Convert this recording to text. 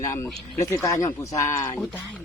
นำ แล้วสิตายย้อนผู้ชาย โอ้ ตาย